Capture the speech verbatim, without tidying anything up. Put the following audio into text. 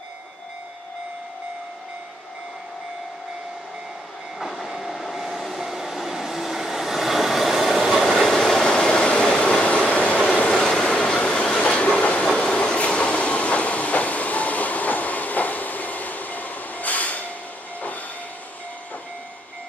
(no speech)